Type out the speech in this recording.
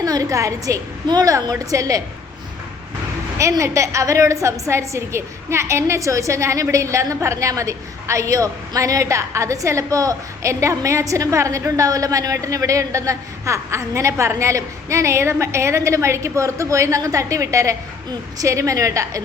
എന്നൊരു കാര്യം ചെയ്, മോളും അങ്ങോട്ട് ചെല്ല്, എന്നിട്ട് അവരോട് സംസാരിച്ചിരിക്കും. എന്നെ ചോദിച്ചാൽ ഞാനിവിടെ ഇല്ലയെന്ന് പറഞ്ഞാൽ മതി. അയ്യോ മനുവേട്ടാ, അത് ചിലപ്പോൾ എന്റെ അമ്മയും അച്ഛനും പറഞ്ഞിട്ടുണ്ടാവുമല്ലോ മനുവേട്ടൻ ഇവിടെ ഉണ്ടെന്ന്. ആ അങ്ങനെ പറഞ്ഞാലും ഞാൻ ഏതെങ്കിലും വഴിക്ക് പുറത്ത് പോയി അങ്ങ് തട്ടി വിട്ടേരെ. ശരി മനുവേട്ടാ.